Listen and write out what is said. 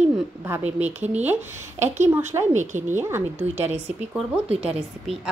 ভাবে মেখে নিয়ে, একই মশলায় মেখে নিয়ে আমি দুইটা রেসিপি করব। দুইটা রেসিপি।